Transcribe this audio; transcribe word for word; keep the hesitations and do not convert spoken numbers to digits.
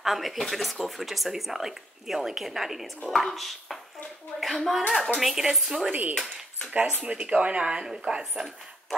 Um, I pay for the school food just so he's not like the only kid not eating school lunch. Come on up, we're making a smoothie. So we've got a smoothie going on. We've got some